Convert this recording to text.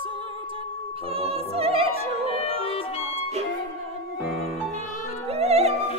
Certain passage you might not remember.